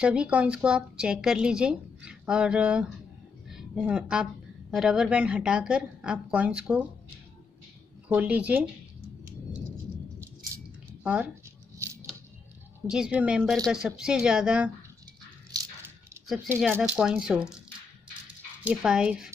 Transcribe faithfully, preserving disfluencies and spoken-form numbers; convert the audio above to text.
सभी कॉइन्स को आप चेक कर लीजिए और आप रबर बैंड हटाकर आप कॉइन्स को खोल लीजिए और जिस भी मेंबर का सबसे ज़्यादा सबसे ज़्यादा कॉइन्स हो, ये फाइव।